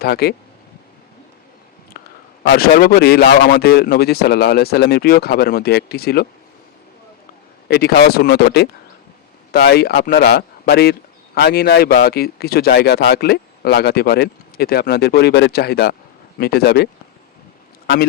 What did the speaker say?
থাকে। আর সর্বোপরি লাউ আমাদের নবীজি সাল্লাল্লাহু আলাইহি সাল্লামের প্রিয় খাবারের মধ্যে একটি ছিল। এটি খাওয়া সুন্নত বটে। তাই আপনারা বাড়ির আঙিনায় বা কিছু জায়গা থাকলে লাগাতে পারেন, এতে আপনাদের পরিবারের চাহিদা মিটে যাবে। আমি।